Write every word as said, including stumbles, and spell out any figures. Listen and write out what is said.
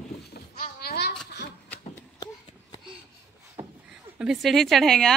अभी सीढ़ी चढ़ेगा।